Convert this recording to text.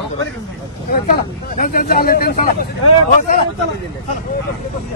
चला, त्यांचं आले, त्यांचं चला. हो, चला.